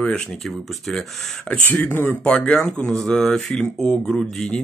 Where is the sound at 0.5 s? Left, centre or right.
Centre.